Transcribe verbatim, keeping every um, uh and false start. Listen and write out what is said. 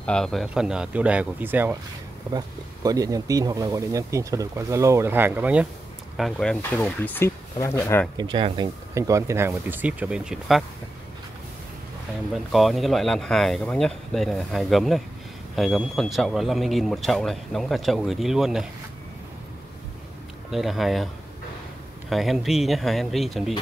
À, với phần uh, tiêu đề của video ạ. Các bác gọi điện nhắn tin hoặc là gọi điện nhắn tin cho được qua Zalo đặt hàng các bác nhé. Hàng của em chưa gồm phí ship, các bác nhận hàng, kiểm tra hàng, thành thanh toán tiền hàng và tiền ship cho bên chuyển phát. Em vẫn có những cái loại lan hài các bác nhé. Đây là hài gấm này, hài gấm thuần chậu là năm mươi nghìn một chậu này, đóng cả chậu gửi đi luôn này. Đây là hài hài Henry nhé, hài Henry chuẩn bị.